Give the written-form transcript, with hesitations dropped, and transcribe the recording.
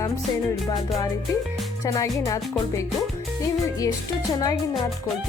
Lumps ಏನು ಇರಬಾರ್ದು, ಆ ರೀತಿ ಚೆನ್ನಾಗಿ ನಾದ್ಕೊಳ್ಬೇಕು. ನೀವು ಎಷ್ಟು ಚೆನ್ನಾಗಿ ನಾದ್ಕೊಳ್ತೀರ.